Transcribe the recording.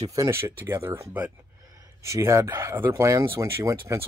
To finish it together, but she had other plans when she went to Pennsylvania.